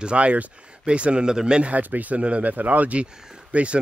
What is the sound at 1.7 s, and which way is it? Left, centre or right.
Speech, right.